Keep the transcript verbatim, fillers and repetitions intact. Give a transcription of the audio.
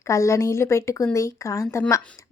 కళ్ళ నీళ్లు పెట్టుకుంది కాంతమ్మ.